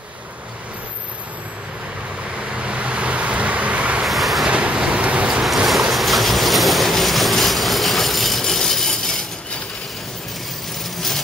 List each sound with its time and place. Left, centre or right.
2.3 s vehicle: right
4.0 s train: centre
4.5 s vehicle: right
5.3 s ocean: centre
5.7 s vehicle: centre
8.9 s a sound: centre